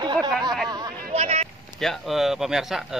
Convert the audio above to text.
Ya, pemirsa,